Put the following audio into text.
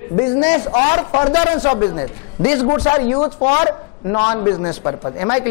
Business or furtherance of business. These goods are used for non-business purpose. Am I clear?